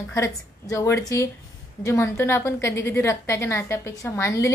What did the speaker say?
खरंच जवळची, जे म्हणतो ना आपण कधी कधी रक्ताच्या नात्यापेक्षा मानलेली.